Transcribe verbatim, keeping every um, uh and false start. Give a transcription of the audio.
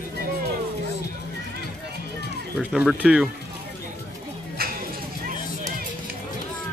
Where's number two?